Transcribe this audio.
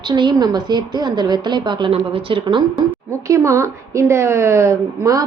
அர்ச்சனையும் நம்ம சேர்த்து அந்த வெத்தலை பாக்கில் நம்ம வச்சுருக்கணும். முக்கியமாக இந்த மா.